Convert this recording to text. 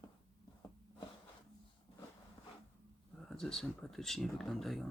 Bardzo sympatycznie wyglądają.